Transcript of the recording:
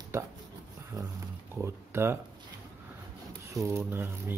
Kotak tsunami.